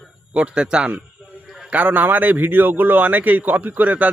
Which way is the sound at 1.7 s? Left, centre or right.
Right.